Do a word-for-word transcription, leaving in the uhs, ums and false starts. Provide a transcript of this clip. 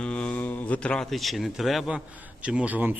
витрати, чи не треба, чи може вам.